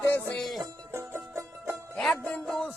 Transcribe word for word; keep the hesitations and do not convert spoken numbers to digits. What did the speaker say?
একদিন।